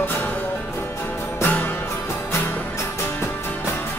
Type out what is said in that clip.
(no speech)